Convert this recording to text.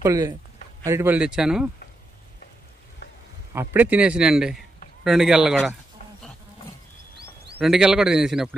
అరటిపళ్ళు తెచ్చాను, అప్పుడే తినేసినండి. 2 గెలలు కూడా, 2 గెలలు కూడా తినేసినప్పుడు.